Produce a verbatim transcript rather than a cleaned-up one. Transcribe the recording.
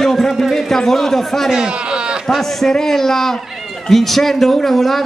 Probabilmente ha voluto fare passerella vincendo una volata.